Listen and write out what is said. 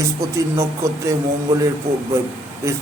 বৃহস্পতির নক্ষত্রে মঙ্গলের।